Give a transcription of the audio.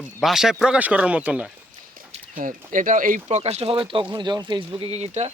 ভাষায় প্রকাশ করার মতো না। হ্যাঁ, এটা এই প্রকাশটা হবে তখন যখন ফেসবুকে গিয়ে এটা।